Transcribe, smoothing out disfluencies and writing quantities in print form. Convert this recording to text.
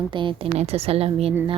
Tinitingnan sa salamin na.